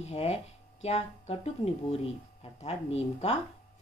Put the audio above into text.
है क्या? कटुक निबोरी अर्थात नीम का।